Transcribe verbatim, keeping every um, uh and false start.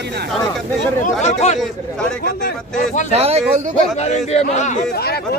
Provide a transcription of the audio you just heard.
साढ़े इकतीस, साढ़े इकतीस, साढ़े इकतीस, बत्तीस, सारे खोल दूं, गारंटी है माल की।